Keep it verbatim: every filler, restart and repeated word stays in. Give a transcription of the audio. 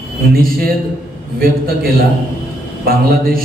निषेध व्यक्त केला. बांगलादेश.